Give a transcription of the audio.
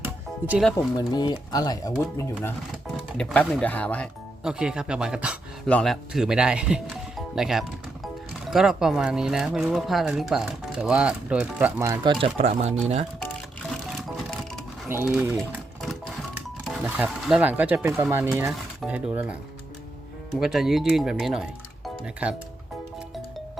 จริงๆแล้วผมเหมือนมีอะไหล่อาวุธมันอยู่นะ เดี๋ยวแป๊บหนึ่งเดี๋ยวหามาให้ โอเคครับกลับมากันต่อ ลองแล้วถือไม่ได้ นะครับ ก็ประมาณนี้นะ ไม่รู้ว่าพลาดอะไรหรือเปล่า แต่ว่าโดยประมาณก็จะประมาณนี้นะ นี่นะครับ ด้านหลังก็จะเป็นประมาณนี้นะเดี๋ยวให้ดูด้านหลัง มันก็จะยืดๆแบบนี้หน่อยนะครับ